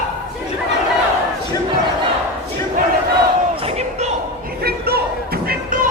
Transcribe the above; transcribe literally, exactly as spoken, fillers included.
심판하자! 심판하자! 심판하자! 책임도 희생도 투쟁도.